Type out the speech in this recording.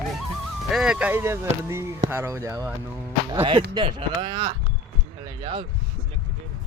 એ કાયદેસર દી ખારો જવાનું. જાઓ.